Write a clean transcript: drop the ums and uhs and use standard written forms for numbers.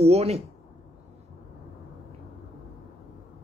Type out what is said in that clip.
Warning.